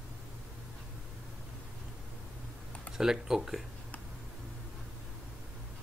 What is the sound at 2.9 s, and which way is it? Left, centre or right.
Speech, centre.